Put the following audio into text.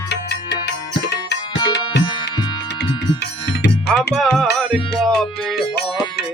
আমার কবে হবে?